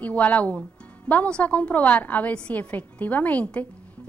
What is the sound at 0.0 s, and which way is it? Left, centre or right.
Speech, left.